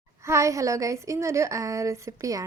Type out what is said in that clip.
Hi hello guys, ഇന്നൊരു റെസിപ്പിയാണ്.